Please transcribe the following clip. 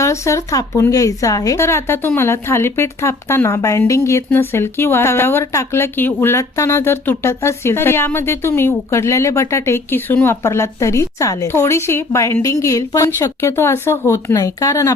नितळसर थापून घ्यायचं आहे. तर आता तुम्हाला थालीपीठ थापताना बाइंडिंग येत नसेल किंवा तव्यावर टाकलं की उलटताना जर तुटत असेल तर यामध्ये तुम्ही उकडलेले बटाटे किसून वापरलात तरी चालेल. थोडीशी बाइंडिंग येईल, पण शक्यतो असं होत नाही, कारण.